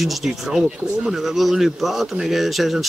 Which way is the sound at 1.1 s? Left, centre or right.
Centre.